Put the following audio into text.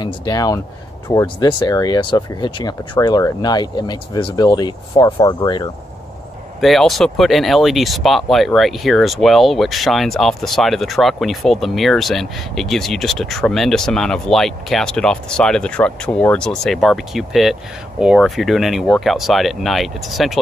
Down towards this area, so if you're hitching up a trailer at night, it makes visibility far, far greater. They also put an LED spotlight right here as well, which shines off the side of the truck. When you fold the mirrors in, it gives you just a tremendous amount of light casted off the side of the truck towards, let's say, a barbecue pit, or if you're doing any work outside at night. It's essentially